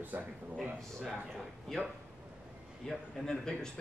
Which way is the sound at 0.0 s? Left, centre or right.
Right.